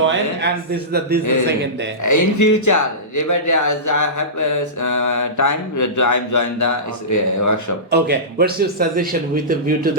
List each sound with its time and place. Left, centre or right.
0.0 s a man's voice: right
2.0 s speech: left
7.9 s a man's voice: right